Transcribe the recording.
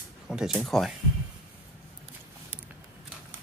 Không thể tránh khỏi.